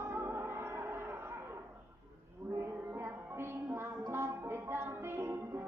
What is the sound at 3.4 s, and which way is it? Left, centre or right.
Music, right.